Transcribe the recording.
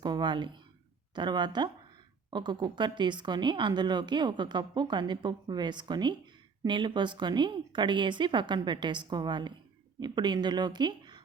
తర్వాత ఒక కుక్కర్ తీసుకొని అందులోకి ఒక కప్పు కందిపప్పు వేసుకొని నీళ్ళు పోసుకొని కడిగేసి పక్కన పెట్టేసుకోవాలి. ఇప్పుడు ఇందులోకి